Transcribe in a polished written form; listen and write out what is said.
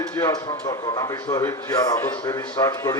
জিয়া সংগঠন। আমি শহীদ জিয়ার আদর্শে বিশ্বাস করি।